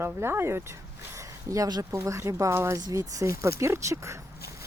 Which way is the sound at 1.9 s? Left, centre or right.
Right.